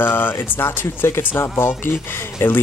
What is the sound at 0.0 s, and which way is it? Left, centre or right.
Speech, left.